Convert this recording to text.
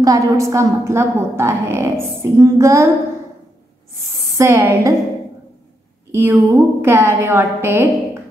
Eukaryotes का मतलब होता है single celled eukaryotic.